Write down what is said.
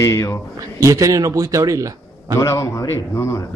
Y este año no pudiste abrirla. No la vamos a abrir, no.